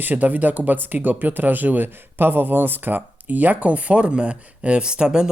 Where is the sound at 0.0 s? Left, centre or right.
Right.